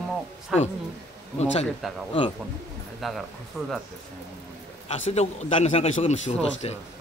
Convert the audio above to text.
も3人設けたが男の子ね。だから子育て専門で。あ、それで旦那さんが一生懸命仕事して。そう。